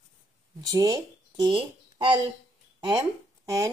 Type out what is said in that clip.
J, K, L, M, N.